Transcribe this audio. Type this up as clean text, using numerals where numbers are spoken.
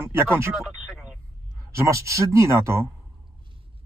Jak on ci... Na to 3 dni. Że masz 3 dni na to.